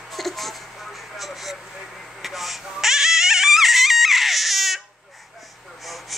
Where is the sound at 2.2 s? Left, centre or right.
Centre.